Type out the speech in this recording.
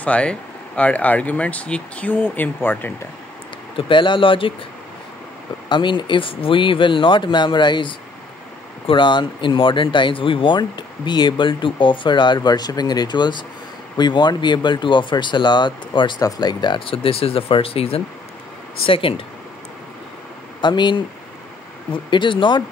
Our arguments, ये क्यों important है? तो पहला logic, I mean, if we will not memorize Quran in modern times, we won't be able to offer our worshipping rituals. We won't be able to offer salat or stuff like that. So this is the first reason. Second, I mean, it is not